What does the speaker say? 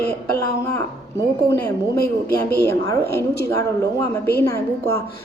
ပလောင်ကမိုးကုတ်နဲ့မိုးမိတ်ကိုပြန်ပေးရင်ငါတို့NUG ကတော့လုံးဝမပေးနိုင်ဘူးကွာ။